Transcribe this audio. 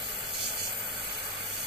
(no speech)